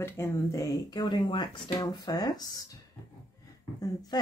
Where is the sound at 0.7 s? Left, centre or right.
Left.